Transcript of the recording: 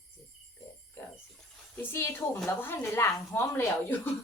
7 8 9 10 สิ 4 ทุ่มแล้วบ่ทันได้ล้างหอมแล้วอยู่